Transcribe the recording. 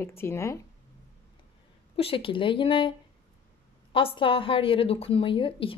Gerektiğine. Bu şekilde yine asla her yere dokunmayı